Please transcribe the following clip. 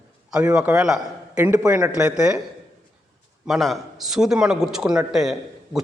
అవి ఒకవేళ ఎండిపోయినట్లయితే మన సూది మనం గుచ్చుకున్నట్టే.